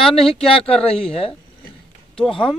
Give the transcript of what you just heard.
नहीं क्या कर रही है। तो हम।